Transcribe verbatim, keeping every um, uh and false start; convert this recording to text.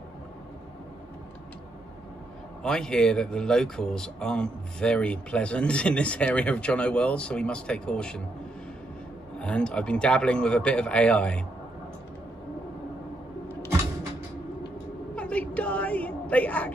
I hear that the locals aren't very pleasant in this area of Jono World, so we must take caution. And I've been dabbling with a bit of A I. And they die! They actually